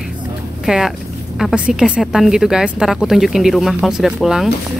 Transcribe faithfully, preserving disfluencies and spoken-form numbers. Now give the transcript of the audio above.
Kayak apa sih, kesetan gitu guys. Ntar aku tunjukin di rumah kalau sudah pulang.